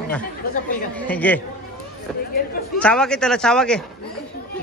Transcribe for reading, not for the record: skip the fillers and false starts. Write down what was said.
घे चावा घे त्याला, चावा घे.